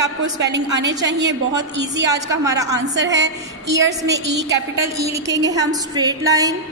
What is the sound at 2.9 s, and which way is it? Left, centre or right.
A woman's voice, right.